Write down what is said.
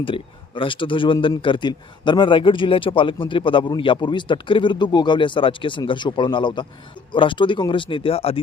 राष्ट्रध्वजवंदन करतील. दरम्यान रायगड जिल्ह्याच्या पालकमंत्री पदावरून यापूर्वीच तटकरे विरुद्ध गोगावले असा राजकीय संघर्ष उफाळून आला होता. राष्ट्रवादी काँग्रेस नेत्या.